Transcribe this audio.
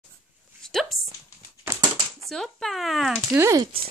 Stups. Super, gut.